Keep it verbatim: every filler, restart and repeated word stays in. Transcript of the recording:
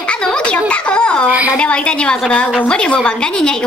아, 너무 귀엽다고. 너네 왕자님하고 너하고 머리 뭐 망간이냐 이거.